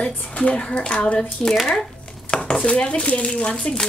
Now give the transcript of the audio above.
Let's get her out of here. So we have the candy once again.